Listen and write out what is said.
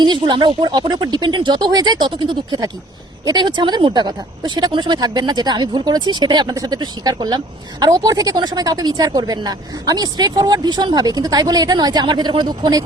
জিনিসগুলো আমরা অপরের উপর ডিপেন্ডেন্ট যত হয়ে যায় তত কিন্তু দুঃখে থাকি। এটাই হচ্ছে আমাদের মুদ্রা কথা। তো সেটা কোনো সময় থাকবেন না, যেটা আমি ভুল করেছি সেটাই আপনাদের সাথে একটু স্বীকার করলাম। আর ওপর থেকে কোনো সময় কাউকে বিচার করবেন না। আমি স্ট্রেট ফরওয়ার্ড ভীষণ ভাবে, কিন্তু তাই বলে এটা নয় যে আমার ভেতরে কোনো দুঃখ নেই।